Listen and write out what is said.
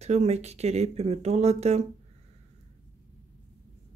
Tığıma iki kere ipimi doladım.